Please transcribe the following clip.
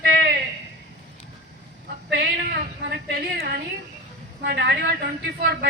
అంటే ఆ పెయిన్ మనకు తెలియదు, కానీ మా డాడీ వాళ్ళు 24/